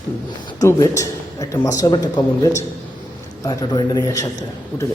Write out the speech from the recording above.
To bed, একটা master bed, একটা common bed আর একটা ড্রয়িং ডাইনিং একসাথে উঠে।